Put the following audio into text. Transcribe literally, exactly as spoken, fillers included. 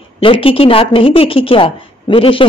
लड़की की नाक नहीं देखी क्या? मेरे शहर।